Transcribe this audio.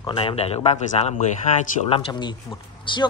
Con này em để cho các bác với giá là 12.500.000 một chiếc.